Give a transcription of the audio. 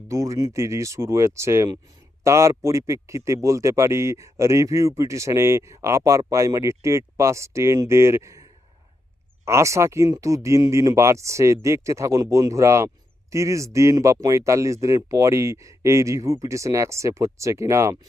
দুর্নীতির ইস্যু রয়েছে। তার পরিপ্রেক্ষিতে বলতে পারি, review পিটিশনে upper primary TET pass টেন্টদের আশা কিন্তু দিন দিন বাড়ছে। দেখতে থাকুন বন্ধুরা, 30 দিন বা 45 দিনের পরই এই review petition accept হচ্ছে কিনা।